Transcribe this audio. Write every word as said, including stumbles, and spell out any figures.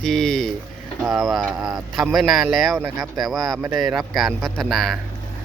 ที่เอ่อทำไว้นานแล้วนะครับ แต่ว่าไม่ได้รับการพัฒนา